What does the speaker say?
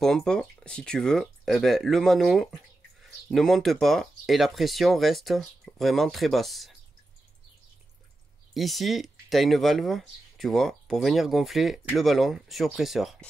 Pompe, si tu veux, eh ben, le mano ne monte pas et la pression reste vraiment très basse. Ici, tu as une valve, tu vois, pour venir gonfler le ballon surpresseur.